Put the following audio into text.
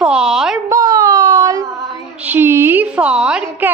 For ball, C for cat.